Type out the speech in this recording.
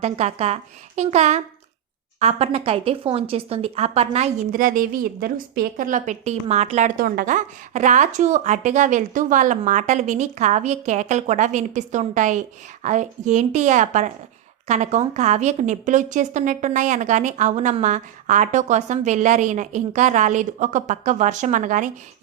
అర్థం కాక ఇంకా అపర్ణకైతే ఫోన్ చేస్తుంది. అపర్ణ, ఇందిరాదేవి ఇద్దరు స్పీకర్లో పెట్టి మాట్లాడుతూ ఉండగా రాజు అటుగా వెళ్తూ వాళ్ళ మాటలు విని కావ్య కేకలు కూడా వినిపిస్తుంటాయి. ఏంటి కనకం, కావ్యకు నొప్పులు వచ్చేస్తున్నట్టున్నాయి అనగానే, అవునమ్మా ఆటో కోసం వెళ్ళారు ఈయన, ఇంకా రాలేదు, ఒక పక్క వర్షం అనగానే.